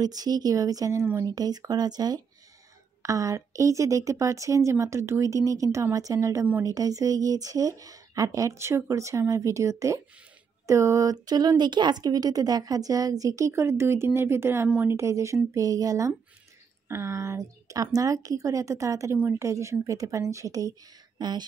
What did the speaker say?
করেছি কীভাবে channel monetize করা যায়। আর এই যে দেখতে পাচ্ছেন যে মাত্র 2 দিনে কিন্তু আমার চ্যানেলটা মনিটাইজ হয়ে গিয়েছে আর অ্যাড শো করছে আমার ভিডিওতে। তো চলুন দেখি আজকে ভিডিওতে দেখা যাক যে কি করে 2 দিনের ভিতরে আমি মনিটাইজেশন পেয়ে গেলাম, আর আপনারা কি করে এত তাড়াতাড়ি মনিটাইজেশন পেতে পারেন সেটাই।